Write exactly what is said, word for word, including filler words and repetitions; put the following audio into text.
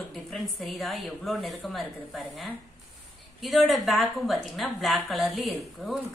Difference தெரியுதா? எவ்வளோ நெருக்கமாக இருக்குது பாருங்க. இதோட பேக்கும் பார்த்தீங்கன்னா பிளாக் கலர்லேயும் இருக்கும்.